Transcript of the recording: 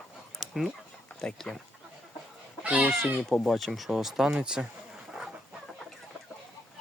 Ну, таке. По осені побачимо, що останеться.